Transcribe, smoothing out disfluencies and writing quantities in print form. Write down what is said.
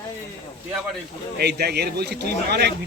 এই দেখ, এর বলছি তুই মার এক।